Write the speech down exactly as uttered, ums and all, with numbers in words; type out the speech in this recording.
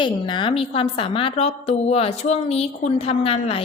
ก่งนะ มีความสามารถรอบตัว ช่วงนี้คุณทำงานหลาย